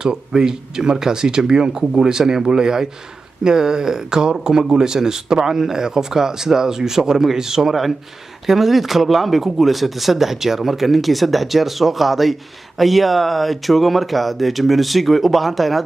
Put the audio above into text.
Bay markaasi champion ku guuleysanayaan buu leeyahay, ka hor kuma guuleysanayso. Dabcan qofka sidaas yuu soo qoray, magaciisa sooma raacin. Real Madrid club la-aan bay ku guuleysatay saddex jeer. Marka ninkii saddex jeer soo qaaday ayaa jooga. Marka dee Champions League bay u baahan tahay.